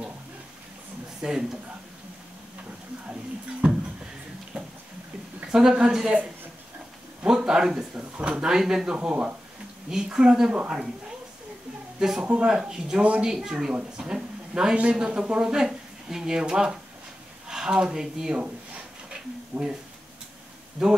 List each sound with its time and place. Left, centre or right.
1.2 s speech: centre
4.5 s a sound: centre
5.5 s speech: centre
7.2 s speech: centre
9.8 s speech: centre
13.0 s speech: right
13.3 s speech: centre
20.8 s speech: centre